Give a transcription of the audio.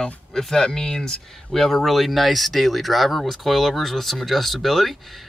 If that means we have a really nice daily driver with coilovers with some adjustability,